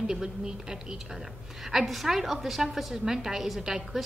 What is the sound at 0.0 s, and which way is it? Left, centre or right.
A woman's voice, centre.